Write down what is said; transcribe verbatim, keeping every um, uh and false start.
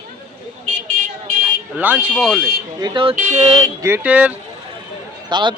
Lunch মহলে। এটা হচ্ছে গেটের তারা।